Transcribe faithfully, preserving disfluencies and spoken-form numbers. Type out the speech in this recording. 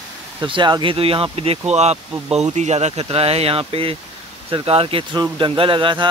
सबसे आगे तो यहाँ पे देखो आप, बहुत ही ज़्यादा खतरा है। यहाँ पे सरकार के थ्रू डंगा लगा था।